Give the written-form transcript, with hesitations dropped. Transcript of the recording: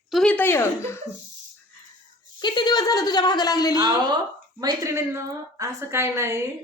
तू ही तर ये. किती दिवस झाले तुझ्या मागं लागलेली? अहो मैत्रिणींनो, असं काय नाही.